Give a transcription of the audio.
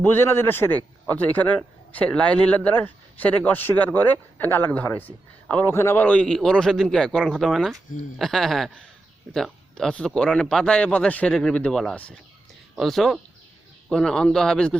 বুঝে না যেটা সেরেক, অথচ এখানে লা ইলাহা ইল্লাল্লাহ দ্বারা সেরেক অস্বীকার করে এক আলাদা ধরাইছে। আবার ওখানে আবার ওই ওরসের দিন কি হয়, কোরআন খতম হয় না? হ্যাঁ, অথচ কোরআনে পাতায় পাতায় সেরেকের বিরুদ্ধে বলা আছে, অথচ কোনো অন্ধ হাফেজ।